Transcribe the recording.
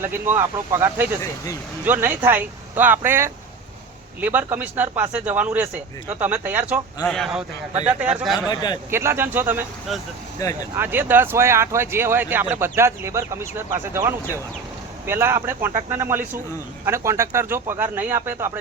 લગીનમાં આપણો પગાર થઈ જશે. જો નહીં થાય તો આપણે લેબર કમિશનર પાસે જવાનું રહેશે. તો તમે તૈયાર છો? બધા તૈયાર છો? કેટલા જણ છો તમે? આ જે 10 હોય, 8 હોય, જે હોય તે આપણે બધા જ લેબર કમિશનર પાસે જવાનું છે. પહેલા આપણે કોન્ટ્રાક્ટરને મળીશું અને કોન્ટ્રાક્ટર જો પગાર નહીં આપે તો આપણે.